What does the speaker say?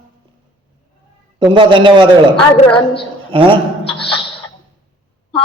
ತುಂಬ ಧನ್ಯವಾದಗಳು. ಆದ್ರೂ ಒಂದ್ ನಿಮಿಷ. ಹಾಂ.